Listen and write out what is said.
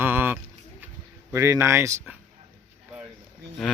Very nice.